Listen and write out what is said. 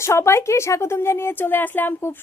সবাইকে স্বাগতম জানিয়ে চলে আসলাম খুব।